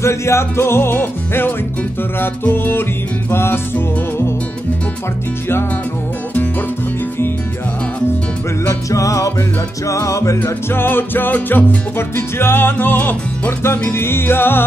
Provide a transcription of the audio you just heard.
Svegliato e ho incontrato l'invaso. Oh partigiano, portami via. Oh bella ciao, bella ciao, bella ciao, ciao, ciao. Oh partigiano, portami via.